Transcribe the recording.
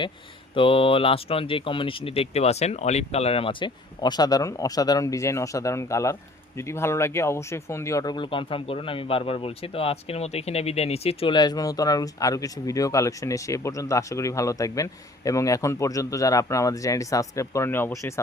তো last on যে কম্বিনেশনটি দেখতে পাচ্ছেন অলিভ কালারের মাঝে, অসাধারণ অসাধারণ ডিজাইন, অসাধারণ কালার। যদি ভালো লাগে অবশ্যই ফোন দিয়ে অর্ডারগুলো কনফার্ম করুন, আমি বারবার বলছি। তো আজকের মতো এখানে বিদায় নিচ্ছি, চলে আসবো নতুন আরও কিছু ভিডিও কালেকশন এসে। এ পর্যন্ত আশা করি ভালো থাকবেন এবং এখন পর্যন্ত যারা আপনারা আমাদের চ্যানেলটি সাবস্ক্রাইব করেননি অবশ্যই।